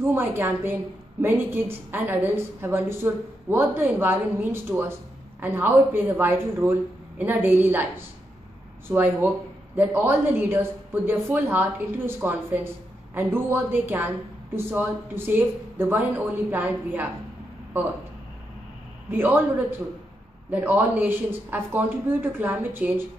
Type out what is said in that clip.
Through my campaign, many kids and adults have understood what the environment means to us and how it plays a vital role in our daily lives. So I hope that all the leaders put their full heart into this conference and do what they can to save the one and only planet we have, Earth. We all know the truth that all nations have contributed to climate change.